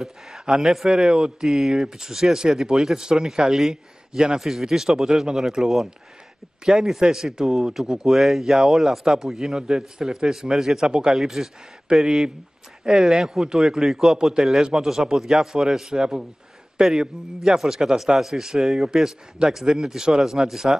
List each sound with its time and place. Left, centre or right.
0.0 s speech: centre
11.1 s a man's voice: centre